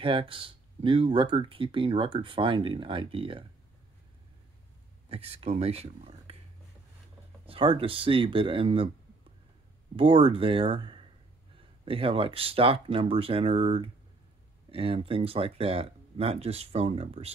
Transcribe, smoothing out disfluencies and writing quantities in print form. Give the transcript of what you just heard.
Tax new record keeping, record finding idea. Exclamation mark. It's hard to see, but in the board there, they have like stock numbers entered and things like that, not just phone numbers.